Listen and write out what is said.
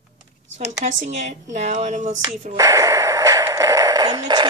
So I'm pressing it now and we'll see if it works. I'm going to